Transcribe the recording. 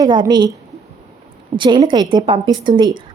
గారిని జైలుకైతే పంపిస్తుంది.